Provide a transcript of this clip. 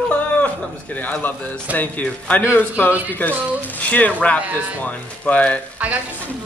Clothes. I'm just kidding. I love this. Thank you. I knew it was clothes because she didn't wrap this one, but I got you some.